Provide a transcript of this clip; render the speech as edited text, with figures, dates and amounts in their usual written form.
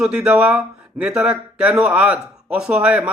দেওয়া নেতারা কেন আজ অসহায়?